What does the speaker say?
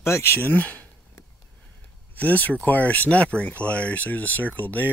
Inspection. This requires snap ring pliers. There's a circle there.